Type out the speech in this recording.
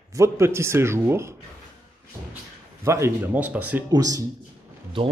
Votre petit séjour va évidemment se passer aussi dans